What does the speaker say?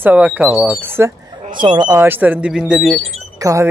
Sabah kahvaltısı. Sonra ağaçların dibinde bir kahve.